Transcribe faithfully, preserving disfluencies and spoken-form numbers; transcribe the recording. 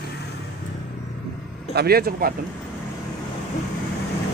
Tapi dia cukup adem.